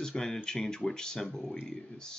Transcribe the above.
Is going to change which symbol we use.